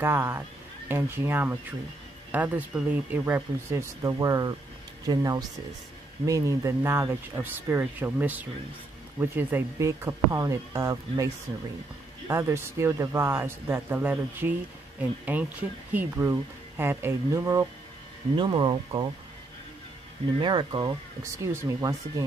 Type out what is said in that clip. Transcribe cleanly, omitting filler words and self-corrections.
God and geometry. Others believe it represents the word gnosis, meaning the knowledge of spiritual mysteries, which is a big component of Masonry. Others still devise that the letter G in ancient Hebrew had a numerical,